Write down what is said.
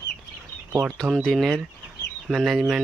প্রথম দিনের ম্যানেজমেন্ট।